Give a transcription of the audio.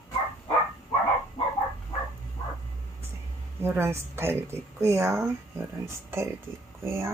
이런 스타일도 있고요. 이런 스타일도 있고요.